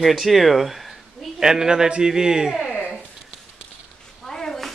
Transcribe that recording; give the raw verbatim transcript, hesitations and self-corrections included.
Here too. And another T V. Here. Why are we